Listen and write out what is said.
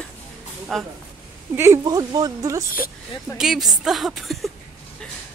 Ah. Gabe, wag mo. Dulas ka. Gabe, stop.